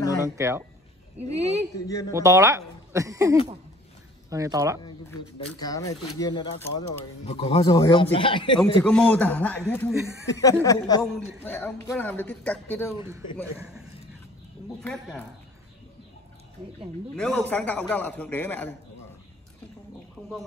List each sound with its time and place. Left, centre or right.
0.2 s speech: centre
1.3 s speech: right
1.9 s a man's voice: centre
2.1 s speech: centre
5.5 s a man's voice: centre
8.8 s a man's voice: centre
11.0 s a man's voice: centre
13.6 s a man's voice: centre
17.1 s a man's voice: centre
20.2 s speech: centre